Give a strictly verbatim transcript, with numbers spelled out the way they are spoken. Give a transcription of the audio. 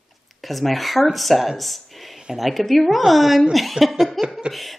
'Cause my heart says, and I could be wrong,